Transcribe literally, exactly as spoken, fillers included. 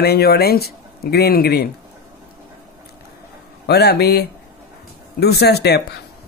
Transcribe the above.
Orange orange, green green. और अभी दूसरा स्टेप।